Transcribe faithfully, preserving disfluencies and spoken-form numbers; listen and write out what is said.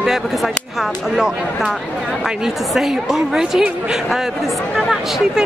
Bit because I do have a lot that I need to say already, uh, because I've actually been